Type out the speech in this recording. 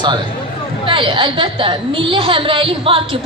Salə. Bəli, əlbəttə, milli həmrəylik var ki,